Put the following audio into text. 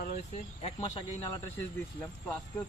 রয়েছে। এক মাস আগে এই নালাটা সেচ দিয়েছিলাম, তো আজকেও।